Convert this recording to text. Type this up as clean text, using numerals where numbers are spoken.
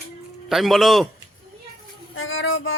Time বলো। 11।